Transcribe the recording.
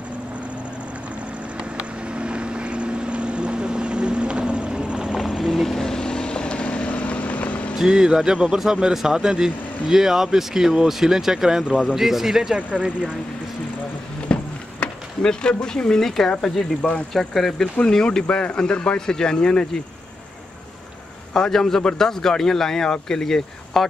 जी राजा बबर साहब मेरे साथ हैं जी। ये आप इसकी वो सीलें चेक कराएं दरवाज़ों की। जी सीलें चेक करें जी, आएंगे। मिस्टर बुशी मिनी कैप है जी, डिब्बा चेक करें, बिल्कुल न्यू डिब्बा है, अंदर बाहर से जैनियन है जी। आज हम ज़बरदस्त गाड़ियाँ लाए हैं आपके लिए।